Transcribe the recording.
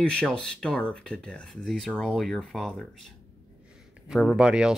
You shall starve to death. These are all your fathers. For everybody else.